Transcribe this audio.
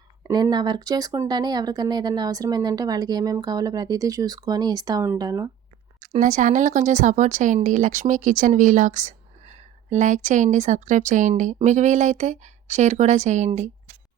నేను నా వర్క్ చేసుకుంటానే ఎవరికన్నా ఏదన్నా అవసరమైందంటే వాళ్ళకి ఏమేమి కావాలో ప్రతిదీ చూసుకొని ఇస్తూ ఉంటాను. నా ఛానల్ని కొంచెం సపోర్ట్ చేయండి. లక్ష్మీ kitchen vlogs like చేయండి, సబ్స్క్రైబ్ చేయండి. మీకు వీలైతే షేర్ కూడా చేయండి.